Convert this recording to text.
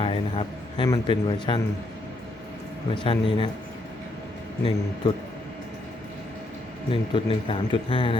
นะครับ ให้มันเป็นเวอร์ชันนี้นะ 1.1.13.5 นะ